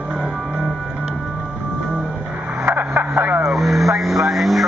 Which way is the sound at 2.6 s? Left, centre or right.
Right.